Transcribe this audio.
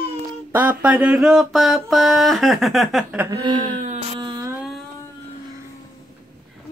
Papa dulu, Papa.